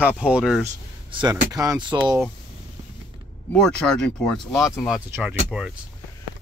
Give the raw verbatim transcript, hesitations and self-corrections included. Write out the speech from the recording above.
Cup holders, center console, more charging ports, lots and lots of charging ports.